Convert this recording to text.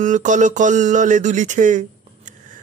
কলকল্ললে দুলিছে।